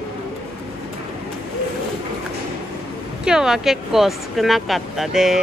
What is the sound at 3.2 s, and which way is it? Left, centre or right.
Speech, centre.